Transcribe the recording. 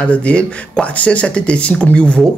Dele, 475 mil volts.